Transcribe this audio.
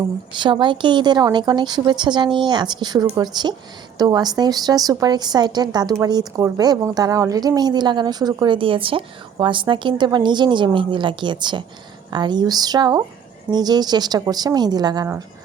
সবাইকে ঈদের অনেক অনেক শুভেচ্ছা জানিয়ে আজকে শুরু করছি। তো ওয়াসনা ইউসরা সুপার এক্সাইটেড, দাদু বাড়ি ঈদ করবে এবং তারা অলরেডি মেহেদি লাগানো শুরু করে দিয়েছে। ওয়াসনা কিন্তু এবার নিজে নিজে মেহেদি লাগিয়েছে, আর ইউসরাও নিজেই চেষ্টা করছে মেহেদি লাগানোর।